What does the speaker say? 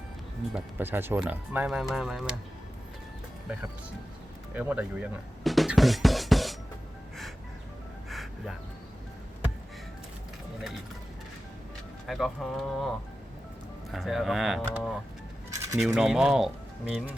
นี่บัตรประชาชนเหรอ ไม่ไม่ไม่ไม่ไม่ใบขับขี่เออหมดอายุยังอ่ะ ยังมีอะไรอีกแอลกอฮอล์เจลแอลกอฮอล์ New normal มิ้นท์